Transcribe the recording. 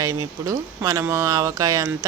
ఇప్పుడు మనము ఆవకాయ అంతా.